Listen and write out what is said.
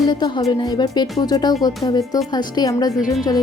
তো হবে না, এবার পেট পুজোটাও করতে হবে। তো ফার্স্টেই আমরা দুজন চলে।